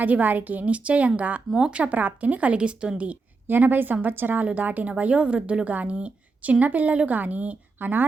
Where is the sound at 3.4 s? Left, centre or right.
Right.